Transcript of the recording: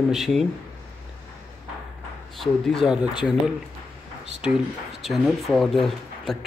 Machine. So these are the channel, steel channel for the electric.